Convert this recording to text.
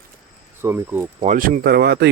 So మీకు polishing తర్వాత.